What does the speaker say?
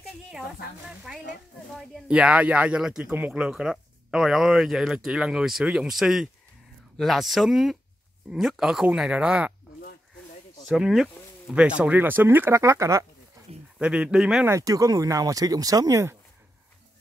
Cái gì đó xong rồi quay lên gọi điện. Dạ, dạ, vậy là chị cùng một lượt rồi đó. Trời ơi, vậy là chị là người sử dụng si là sớm nhất ở khu này rồi đó. Sớm nhất về sầu riêng là sớm nhất ở Đắk Lắk rồi đó. Tại vì đi mấy hôm nay chưa có người nào mà sử dụng sớm như.